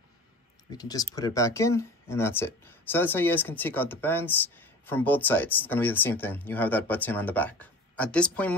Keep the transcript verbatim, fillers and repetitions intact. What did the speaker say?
We can just put it back in, and that's it. So that's how you guys can take out the bands from both sides. It's gonna be the same thing. You have that button on the back. At this point,